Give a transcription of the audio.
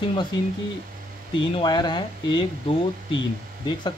Machine की 3 wire हैं, 1 2 3, देख सकते।